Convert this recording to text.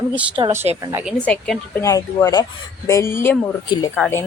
നമുക്കിഷ്ടമുള്ള ഷേപ്പ് ഉണ്ടാക്കി. ഇനി സെക്കൻഡ് ട്രിപ്പ് ഞാൻ ഇതുപോലെ വലിയ മുറുക്കില്ലേ, കടയിൽ.